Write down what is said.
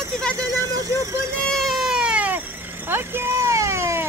Tu vas donner à manger au poney. Ok.